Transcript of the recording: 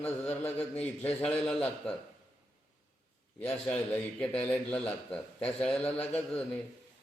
50,000 लागत नाही, इथल्या शाळेला लागतात, या शाळेला इके टॅलेंटला लागतात, त्या शाळेला लागतच नाही.